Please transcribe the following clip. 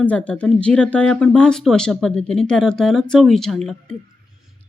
जातात आणि जी रताळे आपण भाजतो अशा पद्धतीने त्या रताळ्याला चवही छान लागते.